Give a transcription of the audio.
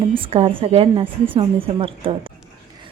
नमस्कार सगळ्यांना, श्री स्वामी समर्थ.